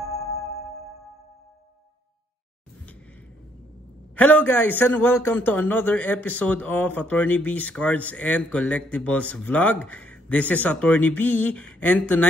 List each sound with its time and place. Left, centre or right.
4.1 s a man's voice: centre